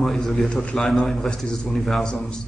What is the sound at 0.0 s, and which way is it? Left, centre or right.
A man's voice, centre.